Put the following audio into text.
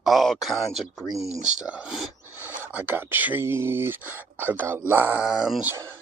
All kinds of green stuff. I got trees, I've got limes.